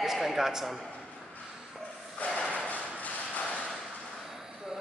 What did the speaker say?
This guy got some.